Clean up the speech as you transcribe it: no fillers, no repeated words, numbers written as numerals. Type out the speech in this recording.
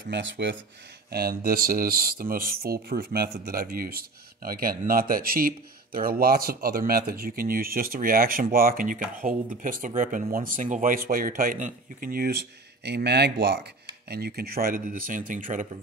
Mess with, and this is the most foolproof method that I've used. Now again, not that cheap. There are lots of other methods. You can use just a reaction block and you can hold the pistol grip in one single vise while you're tightening it. You can use a Magblock and you can try to do the same thing, try to